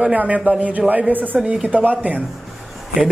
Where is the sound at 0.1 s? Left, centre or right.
Right.